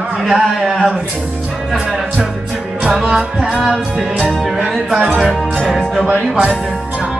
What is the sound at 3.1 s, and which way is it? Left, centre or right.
Music, centre.